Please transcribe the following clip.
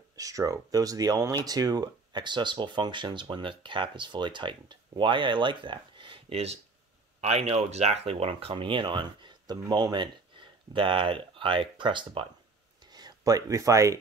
strobe. Those are the only two accessible functions when the cap is fully tightened. Why I like that is I know exactly what I'm coming in on the moment that I press the button. But if I